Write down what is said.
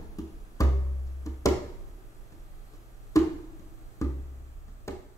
(no speech)